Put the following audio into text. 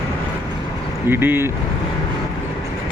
ED.